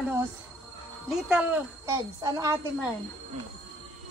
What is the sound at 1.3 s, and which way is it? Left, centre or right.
A woman's voice, centre.